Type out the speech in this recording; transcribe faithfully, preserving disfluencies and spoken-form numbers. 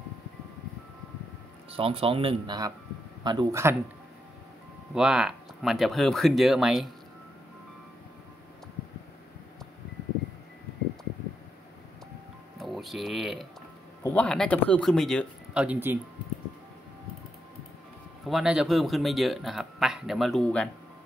สองสองหนึ่ง นะครับ มาดูกัน ว่ามันจะเพิ่มขึ้นเยอะไหม โอเค ผมว่าน่าจะเพิ่มขึ้นไม่เยอะ เอาจริงๆ ผมว่าน่าจะเพิ่มขึ้นไม่เยอะนะครับ ไป เดี๋ยวมาดูกัน